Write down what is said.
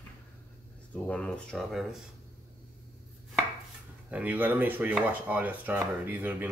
Let's do one more strawberries. And you got to make sure you wash all your strawberries. These have been